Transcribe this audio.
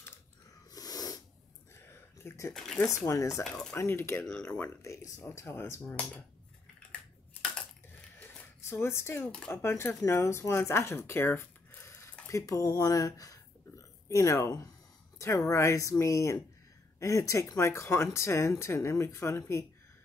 This one is out. I need to get another one of these. I'll tell Esmeralda. So let's do a bunch of nose ones. I don't care if people want to, you know, terrorize me and take my content and make fun of me.